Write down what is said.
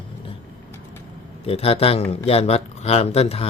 นะ แต่ถ้าตั้งย่านวัดความต้านทา